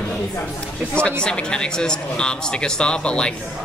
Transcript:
It's got the same mechanics as Sticker Star, but like